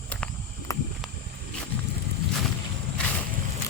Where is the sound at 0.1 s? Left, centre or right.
Centre.